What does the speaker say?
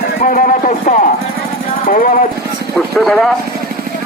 मैदानात असता पैलवाना कुस्ती बघा.